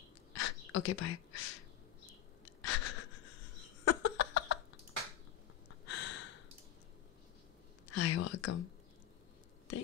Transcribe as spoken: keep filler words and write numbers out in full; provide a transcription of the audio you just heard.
Okay, bye. Hi, welcome.